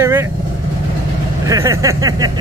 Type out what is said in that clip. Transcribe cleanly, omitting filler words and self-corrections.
Hear it?